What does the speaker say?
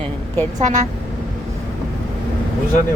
괜찮아. 문산에.